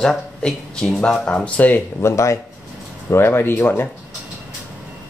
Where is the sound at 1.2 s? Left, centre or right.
Centre.